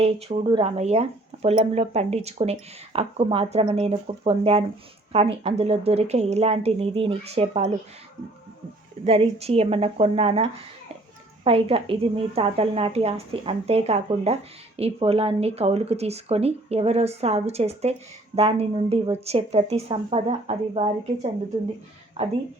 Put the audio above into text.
చూడు రామయ్య, పొలంలో పండించుకునే హక్కు మాత్రమే నేను పొందాను. కానీ అందులో దొరికే ఎలాంటి నిధి నిక్షేపాలు ధరించి ఏమన్నా కొన్నానా? పైగా ఇది మీ తాతల నాటి ఆస్తి. అంతేకాకుండా ఈ పొలాన్ని కౌలుకు తీసుకొని ఎవరో సాగు చేస్తే దాని నుండి వచ్చే ప్రతి సంపద అది వారికే చెందుతుంది. అది.